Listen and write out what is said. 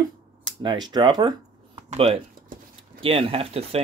Nice dropper. But again, have to thank